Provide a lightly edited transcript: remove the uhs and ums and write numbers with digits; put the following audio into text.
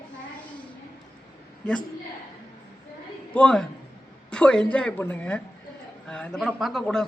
S, போங்க, போய் enjoy பண்ணுங்கள். இந்த படம் பார்க்கக்கூடாதுன்னு.